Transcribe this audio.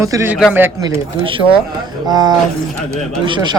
29 গ্রাম এক মিলে 200।